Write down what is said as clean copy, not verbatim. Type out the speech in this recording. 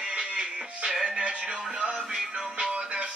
Said that you don't love me no more. That's